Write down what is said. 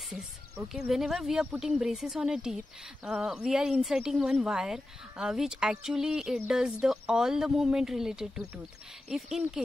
Okay, whenever we are putting braces on a teeth, we are inserting one wire which actually it does all the movement related to tooth. If in case